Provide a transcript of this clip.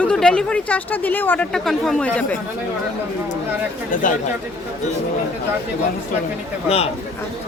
শুধু ডেলিভারি চার্জটা দিলেই অর্ডারটা কনফার্ম হয়ে যাবে। আর একটা ডেলিভারি চার্জ না।